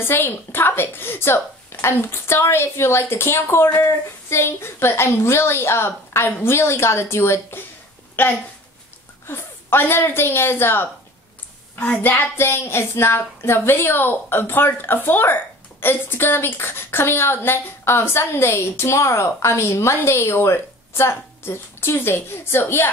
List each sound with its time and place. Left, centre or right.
0.0 s a woman's voice: left
12.0 s a woman's voice: left